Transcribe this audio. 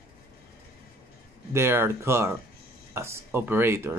They are called as operators.